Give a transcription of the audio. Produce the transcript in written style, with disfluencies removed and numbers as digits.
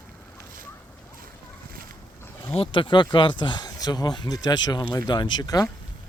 От така карта цього дитячого майданчика.